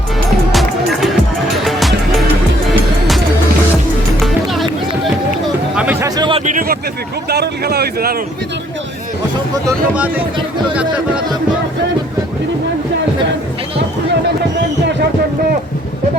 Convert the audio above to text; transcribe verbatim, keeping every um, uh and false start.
আমি শেষের বার ভিডিও করতেছি, খুব দারুণ খেলা হয়েছে, দারুণ। অসংখ্য ধন্যবাদ এই ক্লিপগুলো ক্যাপচার করার জন্য। আসার জন্য।